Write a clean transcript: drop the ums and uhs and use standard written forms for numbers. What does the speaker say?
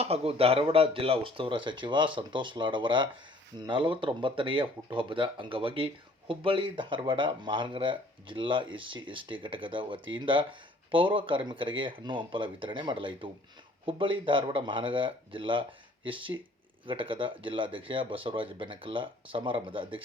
ಹಾಗೂ ಧಾರವಾಡ ಜಿಲ್ಲಾ ಉಸ್ತುವಾರಿ ಸಚಿವ ಸಂತೋಷ್ ಲಾಡ್ ಅವರ 49ನೆಯ ಹುಟ್ಟುಹಬ್ಬದ ಅಂಗವಾಗಿ ಹುಬ್ಬಳ್ಳಿ ಧಾರವಾಡ ಮಹಾನಗರ ಜಿಲ್ಲಾ ಎಸ್ಸಿ ಎಸ್ಟಿ ಘಟಕದ ವತಿಯಿಂದ ಪೌರ ಕಾರ್ಮಿಕರಿಗೆ ಹಣ್ಣು ಹಂಪಲ ವಿತರಣೆ ಮಾಡಲಾಯಿತು. ಹುಬ್ಬಳ್ಳಿ ಧಾರವಾಡ ಮಹಾನಗರ ಜಿಲ್ಲಾ ಎಸ್ಸಿ ಘಟಕದ ಜಿಲ್ಲಾಧ್ಯಕ್ಷ ಬಸವರಾಜ ಬೆನಕಲ್ಲ ಸಮಾರಂಭದ ಅಧ್ಯಕ್ಷ.